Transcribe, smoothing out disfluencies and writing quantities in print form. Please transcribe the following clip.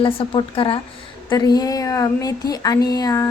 Support करा. तर हे मेथी आणि